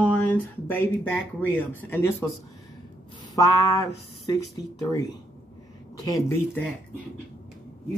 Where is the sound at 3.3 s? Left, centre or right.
Centre.